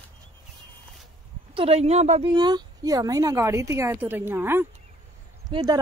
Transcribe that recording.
तुरैया बबी हैं, ये हमई ना गाड़ी थी हैं तुरैया हैं। वे।